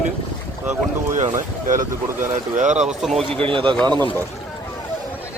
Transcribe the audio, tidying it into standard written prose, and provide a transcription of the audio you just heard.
കൊണ്ടുപോവുകയാണ് ലേലത്തിൽ കൊടുക്കാനായിട്ട്. വേറെ അവസ്ഥ നോക്കിക്കഴിഞ്ഞാൽ അതാ കാണുന്നുണ്ടോ?